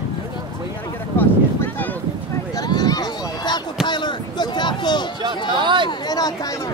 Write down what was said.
Well, you gotta get across. Tackle, Tyler. Good tackle. Man on, Tyler.